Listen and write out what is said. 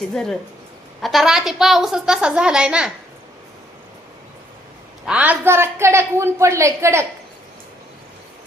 जर आता रात्री पाऊसच तसा झालाय ना. आज जरा कडक ऊन पडलंय, कडक.